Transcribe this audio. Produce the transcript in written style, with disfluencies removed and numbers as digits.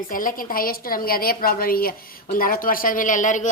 ಎಲ್ಲಕ್ಕಿಂತ ಹೈಯೆಸ್ಟ್ ನಮಗೆ ಅದೇ ಪ್ರಾಬ್ಲಮ್. ಈಗ ಒಂದು 60 ವರ್ಷದ ಮೇಲೆ ಎಲ್ಲರಿಗೂ.